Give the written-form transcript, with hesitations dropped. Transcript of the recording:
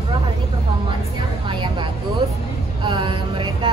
Hari ini performance-nya lumayan bagus. Mereka